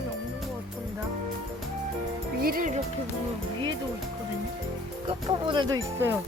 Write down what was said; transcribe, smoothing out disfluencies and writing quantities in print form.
없는 것 같습니다. 위를 이렇게 보면 위에도 있거든요. 끝부분에도 있어요.